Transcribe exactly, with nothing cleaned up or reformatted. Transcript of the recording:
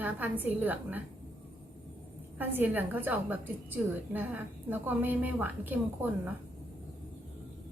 พันธุ์สีเหลืองนะ พันธุ์สีเหลืองเขาจะออกแบบจืดๆนะคะ แล้วก็ไม่ไม่หวานเข้มข้นเนาะ